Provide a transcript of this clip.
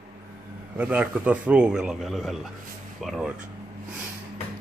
Vetääkö tuossa ruuvilla vielä yhdellä varoiksi?